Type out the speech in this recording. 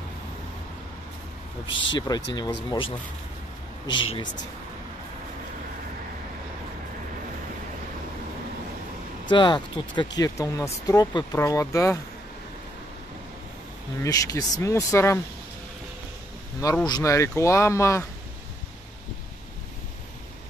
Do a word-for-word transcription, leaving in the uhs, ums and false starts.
Вообще пройти невозможно. Жесть. Так, тут какие-то у нас тропы, провода, мешки с мусором, наружная реклама.